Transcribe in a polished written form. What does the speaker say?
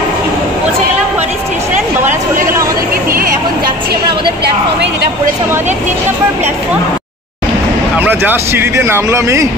পৌঁছে গেলাম গুয়াহাটি স্টেশন, বাবারা চলে গেল আমাদেরকে দিয়ে। এখন যাচ্ছি আমরা আমাদের প্ল্যাটফর্মে, যেটা পড়েছে আমাদের 3 নম্বর প্ল্যাটফর্ম। আমরা জাস্ট সিঁড়ি দিয়ে নামলামই।